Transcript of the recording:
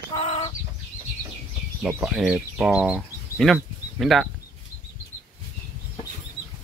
Bapak Epa. Minum, minta.